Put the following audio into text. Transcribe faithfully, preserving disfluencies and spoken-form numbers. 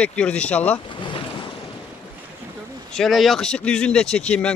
Bekliyoruz inşallah. Şöyle yakışıklı yüzünü de çekeyim ben.